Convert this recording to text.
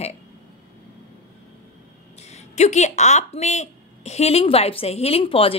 है, क्योंकि आप में हीलिंग वाइब्स है, हीलिंग पॉजिटिव।